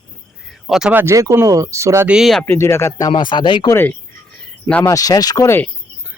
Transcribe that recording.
অথবা যে কোনো সূরা দিয়েই আপনি 2 রাকাত নামাজ আদায় করে নামাজ শেষ করে।